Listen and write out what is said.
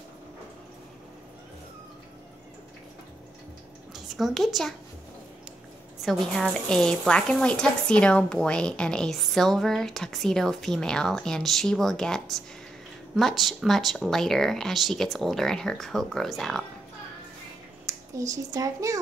He's gonna get ya. So we have a black and white tuxedo boy and a silver tuxedo female, and she will get much, much lighter as she gets older and her coat grows out. See, she's dark now.